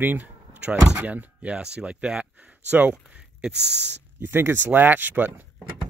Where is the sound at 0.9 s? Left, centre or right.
Right.